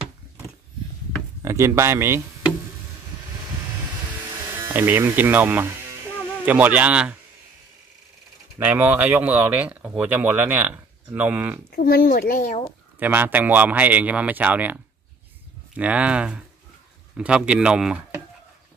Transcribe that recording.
กินไปหมี ไอหมีมันกินนมอ่ะ จะหมดยังอ่ะ ไหนโมยกมือออกดิโอ้โหจะหมดแล้วเนี่ย นม คือมันหมดแล้ว ใช่ไหมแตงโมเอามาให้เองใช่ไหมเมื่อเช้าเนี่ย เนี่ย มันชอบกินนม